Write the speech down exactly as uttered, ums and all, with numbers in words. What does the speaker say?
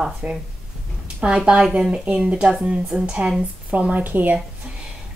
Bathroom. I buy them in the dozens and tens from IKEA.